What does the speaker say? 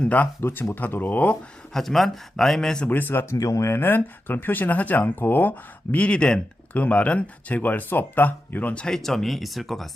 놓지 못하도록. 하지만 나이멘스 모리스 같은 경우에는 그런 표시는 하지 않고 미리 된 그 말은 제거할 수 없다. 이런 차이점이 있을 것 같습니다.